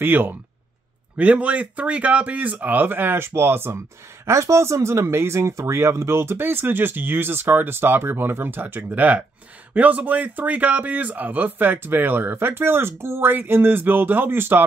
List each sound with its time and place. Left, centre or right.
0.0 s speech: right